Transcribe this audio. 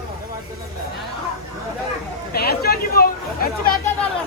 Taste നോക്കി പോകും. കുറച്ച് ബാക്കാക്കാണ്.